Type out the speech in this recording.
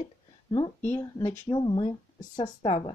Ну и начнем мы с состава.